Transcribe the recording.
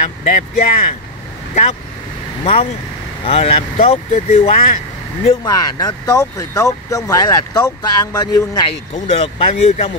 Đẹp da, tóc, móng, làm tốt cho tiêu hóa. Nhưng mà nó tốt thì tốt, chứ không phải là tốt ta ăn bao nhiêu ngày cũng được, bao nhiêu trong một.